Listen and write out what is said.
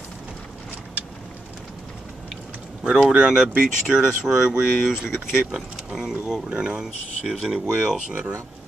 Right over there on that beach there, that's where we usually get the capelin. I'm going to go over there now and see if there's any whales and that around.